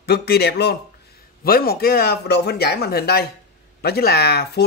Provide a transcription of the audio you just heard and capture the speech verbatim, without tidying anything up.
Cực kỳ đẹp luôn. Với một cái độ phân giải màn hình đây, đó chính là Full.